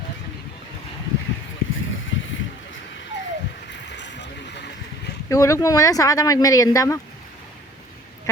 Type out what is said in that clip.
Ihulog mo muna, saka ta magmerienda mo.